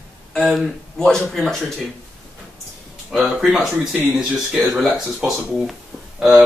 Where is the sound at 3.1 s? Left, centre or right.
Centre.